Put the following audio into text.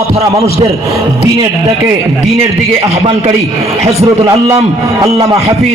হারা মানুষদের দিনের দিকে আহ্বানকারী হযরতুল আল্লামা হাফিজ।